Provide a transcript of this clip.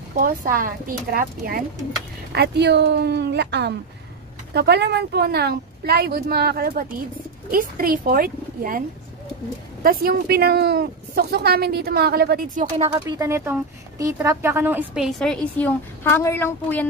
Po sa T-trap, yan. At yung kapal naman po ng plywood mga kalapatids is 3/4, yan. Tapos yung pinang suksok namin dito mga kalapatids, yung kinakapitan nitong T-trap kaya kanong spacer is yung hanger lang po yan.